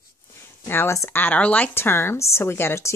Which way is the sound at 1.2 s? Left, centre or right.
Centre.